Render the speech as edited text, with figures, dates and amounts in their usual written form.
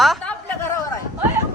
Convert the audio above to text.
आपल्या घरावर आहे.